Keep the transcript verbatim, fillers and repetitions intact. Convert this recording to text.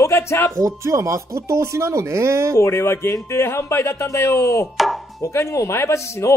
ガチャ。こっちはマスコット推しなのね。これは限定販売だったんだよ。他にも前橋市の。